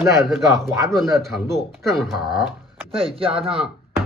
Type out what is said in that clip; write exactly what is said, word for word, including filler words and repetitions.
现在这个滑润的程度正好，再加上。